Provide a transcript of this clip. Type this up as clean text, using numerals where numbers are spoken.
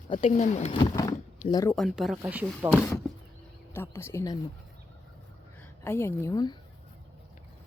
O, tingnan mo. Laruan para kay Siopao. Tapos inano. Ayan yun.